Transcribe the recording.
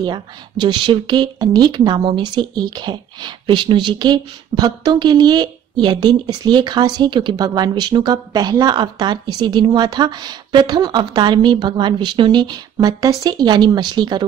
जो शिव के अनेक नामों में से एक है। विष्णु जी के भक्तों के लिए यह दिन इसलिए खास है क्योंकि भगवान विष्णु का पहला अवतार इसी दिन हुआ था। प्रथम अवतार में भगवान विष्णु ने मत्स्य यानी मछली का रूप।